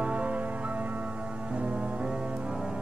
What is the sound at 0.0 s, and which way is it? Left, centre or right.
Music, right.